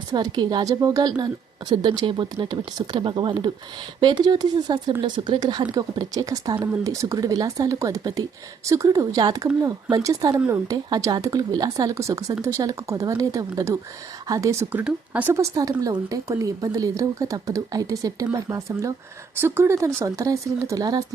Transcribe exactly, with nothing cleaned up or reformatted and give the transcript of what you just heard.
వారికి రాజభోగాలను సిద్ధం చేయబోతున్నటువంటి శుక్ర భగవానుడు. వేద జ్యోతిష శాస్త్రంలో శుక్రగ్రహానికి ఒక ప్రత్యేక స్థానం ఉంది. శుక్రుడు విలాసాలకు అధిపతి. శుక్రుడు జాతకంలో మంచి స్థానంలో ఉంటే ఆ జాతకులకు విలాసాలకు, సుఖ సంతోషాలకు కొదవనేది ఉండదు. అదే శుక్రుడు అశుభ స్థానంలో ఉంటే కొన్ని ఇబ్బందులు ఎదురవక తప్పదు. అయితే సెప్టెంబర్ మాసంలో శుక్రుడు తన సొంత రాశి నుండి తులారాశి.